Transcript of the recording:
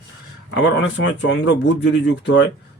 আবার অনেক সময় চন্দ্র বুধ যদি যুক্ত হয়,